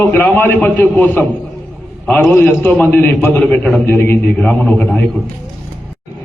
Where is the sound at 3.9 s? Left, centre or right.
Left.